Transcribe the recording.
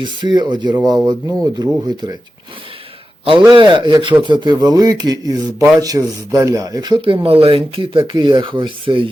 Одірвав одну, другу, третю. Але якщо це ти великий і бачиш здаля, якщо ти маленький, такий як ось цей.